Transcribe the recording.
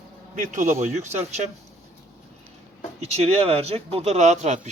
Bir tuğla boyu yükselteceğim. İçeriye verecek. Burada rahat rahat.